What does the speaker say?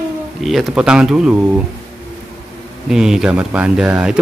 Iya, tepuk tangan dulu. Nih gambar panda. Itu.